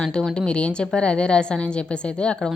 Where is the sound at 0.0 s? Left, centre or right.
Centre.